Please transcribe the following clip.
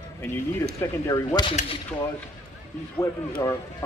And you need a secondary weapon because these weapons are